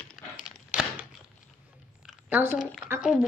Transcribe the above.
Langsung aku